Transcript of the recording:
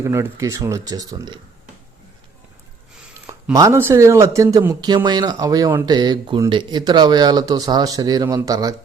నోటిఫికేషన్లు వచ్చేస్తుంది. మానవ శరీరంలో అత్యంత ముఖ్యమైన అవయవం అంటే గుండె. ఇతర అవయవాలతో సహా శరీరం అంతా.